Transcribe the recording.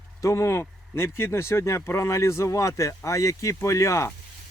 Тому необхідно сьогодні проаналізувати, а які поля.